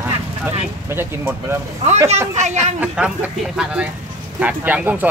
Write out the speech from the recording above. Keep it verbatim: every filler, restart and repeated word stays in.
ไม่ใช่กินหมดไปแล้ว อ๋อยังค่ะยัง ทำพี่ขาดอะไร ขาดยำกุ้งสด.